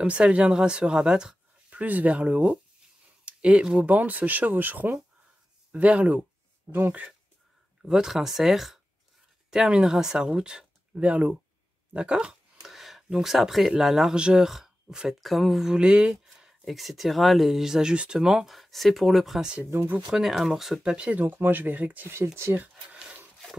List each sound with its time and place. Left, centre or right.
0.0 s speech: right
1.7 s speech: right
7.8 s speech: centre
12.6 s speech: centre
15.7 s speech: centre
18.5 s speech: centre
19.6 s speech: right
20.1 s speech: centre
20.9 s speech: centre
21.2 s speech: right
22.1 s speech: right